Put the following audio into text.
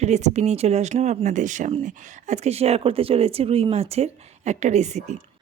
Recipe নিয়ে চলে আসলাম আপনাদের সামনে। আজকে শেয়ার করতে চলেছি রুই মাছের একটা রেসিপি।